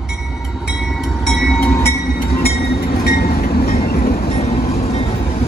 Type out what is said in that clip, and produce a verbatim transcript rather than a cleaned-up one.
(no speech)